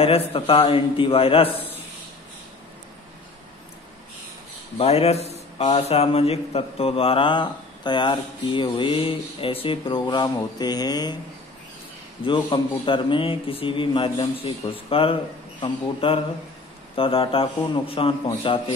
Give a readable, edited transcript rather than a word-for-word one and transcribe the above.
Virus तथा antivirus. Virus असामाजिक तत्वों द्वारा तैयार किए हुए ऐसे प्रोग्राम होते हैं जो कंप्यूटर में किसी भी माध्यम से घुसकर कंप्यूटर तथा डाटा को नुकसान पहुंचाते।